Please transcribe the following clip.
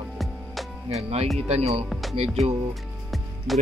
Yan, makikita nyo, medyo